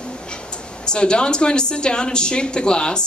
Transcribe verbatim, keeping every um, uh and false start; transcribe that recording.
So Don's going to sit down and shape the glass.